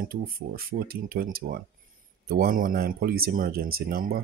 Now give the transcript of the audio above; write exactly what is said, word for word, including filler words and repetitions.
Two four fourteen twenty-one, the one one nine police emergency number.